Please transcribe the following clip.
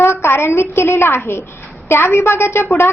कार्यान्वित केलेला आहे. त्या विभागाच्या.